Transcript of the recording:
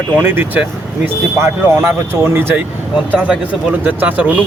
উনি দিচ্ছে, মিষ্টি পার্টির অনার হচ্ছে ও নিজেই। চাচা কিছু বলুক যে চাচার অনুভূতি।